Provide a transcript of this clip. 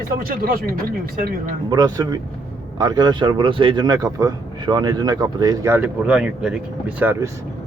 İstanbul içinde dolaşmıyorum, bilmiyorum, sevmiyorum yani. Burası arkadaşlar, burası Edirnekapı. Şu an Edirnekapı'dayız. Geldik, buradan yükledik bir servis.